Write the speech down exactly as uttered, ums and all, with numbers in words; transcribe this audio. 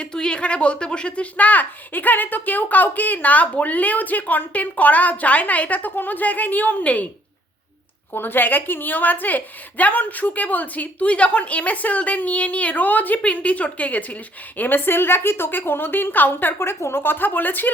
তুই এখানে বলতে বসেছিস না। এখানে তো কেউ কাউকে না বললেও যে কন্টেন্ট করা যায় না, এটা তো কোনো জায়গায় নিয়ম নেই। কোনো জায়গায় কি নিয়ম আছে? যেমন সুকে বলছি, তুই যখন এমএসএলদের নিয়ে নিয়ে রোজই পিন্টি চটকে গেছিলিস, এমএসএলরা কি তোকে কোনোদিন কাউন্টার করে কোনো কথা বলেছিল?